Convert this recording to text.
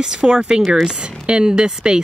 4 fingers in this space.